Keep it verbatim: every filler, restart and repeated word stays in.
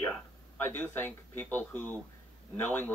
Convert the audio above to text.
I do think people who knowingly